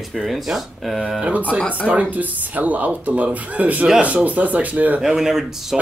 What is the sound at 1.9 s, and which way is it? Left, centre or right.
Speech, right.